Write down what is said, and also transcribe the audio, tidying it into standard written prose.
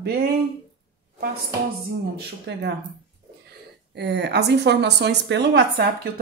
Bem pastosinha, deixa eu pegar. As informações pelo WhatsApp, que eu